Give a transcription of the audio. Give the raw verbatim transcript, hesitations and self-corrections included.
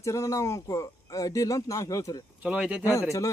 ಹಚ್ಚಿರ ನಾವು ಕೊ- ಅಡ್ಡಿ ಇಲ್ಲ ಅಂತ ನಾವು ಹೇಳ್ತೀವಿ. ಚಲೋ ಐತಿ ಅಂತ ಹೇಳ್ತೀರಿ. ಚಲೋ.